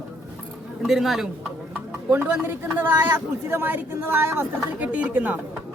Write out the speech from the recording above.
എന്നിരുന്നാലും കൊണ്ടുവന്നിരിക്കുന്നതായ കുൽസിതമായിരിക്കുന്നതായ വസ്ത്രത്തിൽ കെട്ടിയിരിക്കുന്ന